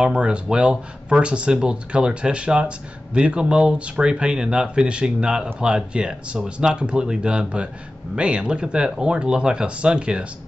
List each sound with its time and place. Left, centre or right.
0.0 s speech: right